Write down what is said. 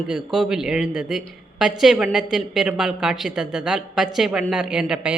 அங்கு கோவில் எழுந்தது. பச்சை வண்ணத்தில் பெருமாள் காட்சி தந்ததால் பச்சை வண்ணர் என்ற பெயர்.